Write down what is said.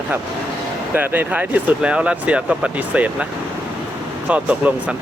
ครับ แต่ในท้ายที่สุดแล้วรัสเซียก็ปฏิเสธนะ ข้อตกลงสัน